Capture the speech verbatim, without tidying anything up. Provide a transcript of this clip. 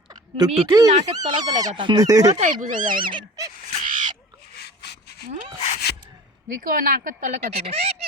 টুকটুকি। নাকের তলা তলা কথা কয়, কথাই বোঝা যায় না। হুম? মিকো নাকের তলে কথা কয়।